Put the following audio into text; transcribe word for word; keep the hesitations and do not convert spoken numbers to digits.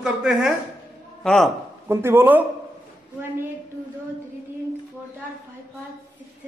करते हैं। हाँ कुंती बोलो। वन एक, टू दो, थ्री तीन, फोर चार, फाइव पाँच, सिक्स।